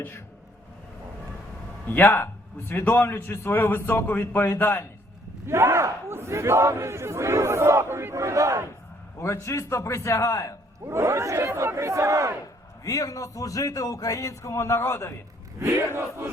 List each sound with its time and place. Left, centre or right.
1.9 s a man's voice: left
5.5 s speech: right
9.1 s a man's voice: left
10.8 s speech: right
12.8 s speech: left
15.5 s speech: right